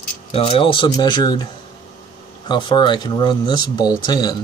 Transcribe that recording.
Now I also measured how far I can run this bolt in.